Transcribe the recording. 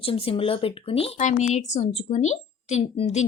కొంచెం సిమ్లో పెట్టుకుని 5 మినిట్స్ ఉంచుకుని.